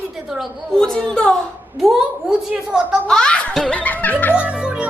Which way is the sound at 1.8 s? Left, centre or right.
Centre.